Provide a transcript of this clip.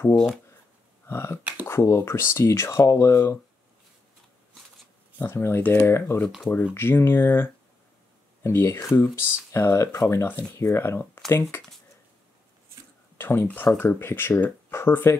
Poole. Cool little Prestige Holo. Nothing really there. Otto Porter Jr. NBA Hoops. Probably nothing here, I don't think. Tony Parker Picture Perfect.